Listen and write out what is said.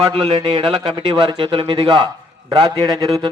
అందుబాటులో లేని ఎడల కమిటీ వారి చేతుల మీదుగా డ్రా చేయడం జరుగుతుంది.